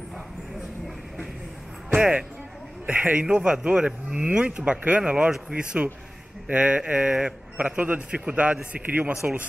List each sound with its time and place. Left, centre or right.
2.9 s speech: right